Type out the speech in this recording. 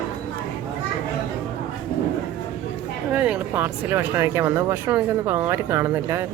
അങ്ങനെ ഞങ്ങൾ പാർസൽ ഭക്ഷണം കഴിക്കാൻ വന്നു. ഭക്ഷണം കഴിക്കുന്നപ്പോൾ ആരും കാണുന്നില്ല.